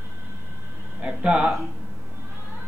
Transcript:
একটা।